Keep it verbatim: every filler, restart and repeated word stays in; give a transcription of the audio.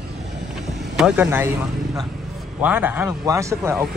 Mới kênh này mà à, quá đã luôn, quá sức là ok.